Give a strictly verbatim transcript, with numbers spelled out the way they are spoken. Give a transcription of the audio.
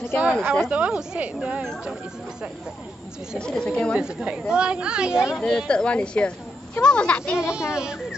Sorry, I was the one who said there. It's beside back. It's beside. See the second one? There's a back. Oh, I can see it. The third one is here. Hey, what was that thing just now?